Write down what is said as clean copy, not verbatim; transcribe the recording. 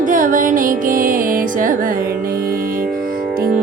மாதவனை கேசவனை.